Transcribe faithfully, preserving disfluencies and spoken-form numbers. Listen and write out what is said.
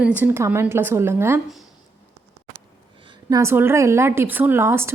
இருந்துச்சுன்னு கமெண்ட்டில் சொல்லுங்கள். நான் சொல்கிற எல்லா டிப்ஸும் லாஸ்ட்.